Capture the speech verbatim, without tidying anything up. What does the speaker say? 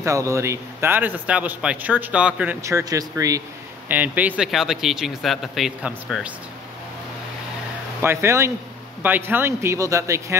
Infallibility, that is established by church doctrine and church history and basic Catholic teachings that the faith comes first. By failing, by telling people that they can